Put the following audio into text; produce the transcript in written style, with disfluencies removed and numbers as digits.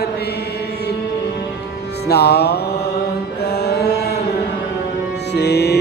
स्नातन।